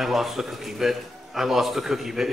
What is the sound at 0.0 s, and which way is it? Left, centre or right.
A man's voice, centre.